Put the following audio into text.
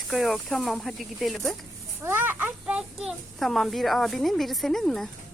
Başka yok. Tamam, hadi gidelim. Tamam, bir abinin biri senin mi?